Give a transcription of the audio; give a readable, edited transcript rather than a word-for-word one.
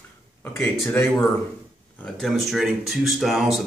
Okay, today we're demonstrating two styles of